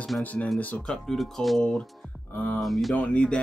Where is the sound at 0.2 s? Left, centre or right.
Left.